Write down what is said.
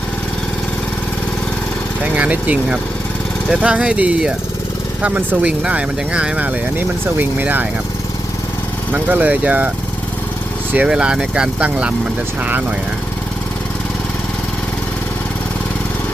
ใช้งานได้จริงครับ แต่ถ้าให้ดีอ่ะ ถ้ามันสวิงได้มันจะง่ายมากเลย อันนี้มันสวิงไม่ได้ครับ มันก็เลยจะเสียเวลาในการตั้งลำมันจะช้าหน่อยนะ